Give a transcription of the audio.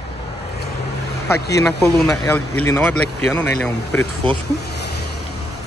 Aqui na coluna ele não é black piano, né? Ele é um preto fosco.